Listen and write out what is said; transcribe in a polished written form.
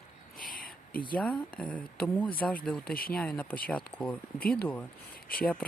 Я тому завжди уточняю на початку відео, що я